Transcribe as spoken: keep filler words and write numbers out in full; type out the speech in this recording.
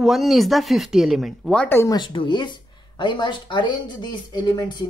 One is the fifth element. What I must do is, I must arrange these elements in.